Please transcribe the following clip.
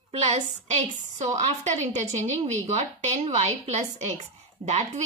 plus x. So after interchanging we got 10y plus x. That we